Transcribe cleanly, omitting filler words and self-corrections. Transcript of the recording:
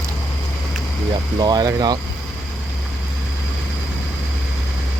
เรียบร้อยแล้วพี่น้อง